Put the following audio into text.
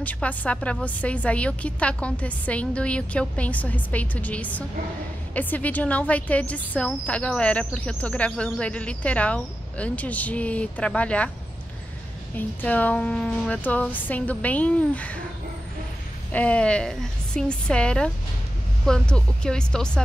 Passar pra vocês aí o que tá acontecendo e o que eu penso a respeito disso. Esse vídeo não vai ter edição, tá, galera? Porque eu tô gravando ele literal antes de trabalhar. Então eu tô sendo bem sincera quanto o que eu estou sabendo.